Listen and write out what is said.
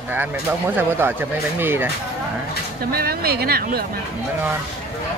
Ăn mấy bông muối xào bơ tỏi chấm với bánh mì này. Đấy. Chấm với bánh mì cái nào cũng được mà. Rất ngon.